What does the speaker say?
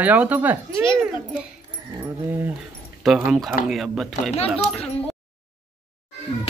जाओ तो पे। अरे तो हम खाएंगे अब बथुआ पराठे।